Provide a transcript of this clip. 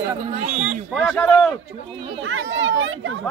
Moja, Karol!